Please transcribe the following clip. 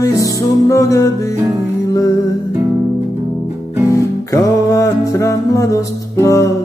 Su mnoge bile, kao vatra mladost.